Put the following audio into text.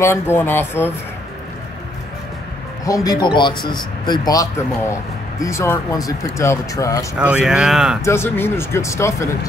I'm going off of. Home Depot boxes, they bought them all. These aren't ones they picked out of the trash. Oh, yeah. Doesn't mean there's good stuff in it.